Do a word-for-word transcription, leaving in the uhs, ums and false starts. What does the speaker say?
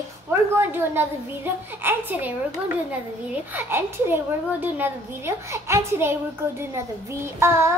We're going to do another video, and today we're going to do another video, and today we're going to do another video, and today we're going to do another video.